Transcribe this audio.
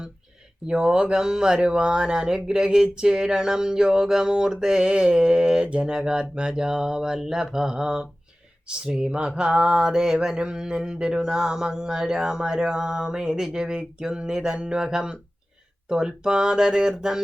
യോഗം വരുവാൻ അനുഗ്രഹിച്ചിടണം യോഗമൂർത്തേ ജനകാത്മജാവല്ലഭ. ശ്രീമഹാദേവനും നിൻ തിരുനാമങ്ങൾ രാമ രാമേതി ജപിക്കുന്നിതന്വഹം. ത്വൽപാദതീർത്ഥം.